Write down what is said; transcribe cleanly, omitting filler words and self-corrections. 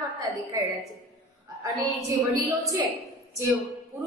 કરતા દેખાડ્યા છે. અને જે વડીલો છે, જે પુરુષ.